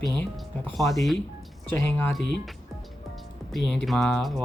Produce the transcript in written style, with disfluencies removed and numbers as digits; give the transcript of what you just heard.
ပြီးရင်သခွားသီးကြက်ဟင်းခါးသီးပြီးရင်ဒီမှာဟို။